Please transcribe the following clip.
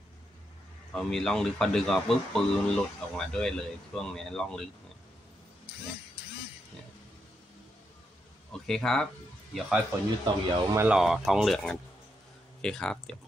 พอมีร่องลึกพอดึงออกปุ๊บปืนหลุดออกมาด้วยเลยช่วงนี้ร่องลึกเนี่ย โอเคครับเดี๋ยวค่อยฝนหยุดตกเดี๋ยวมาหล่อทองเหลืองกัน โอเคครับเดี๋ยว